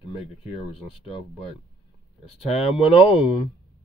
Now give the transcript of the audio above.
The Megakaryotes and stuff. But as time went on,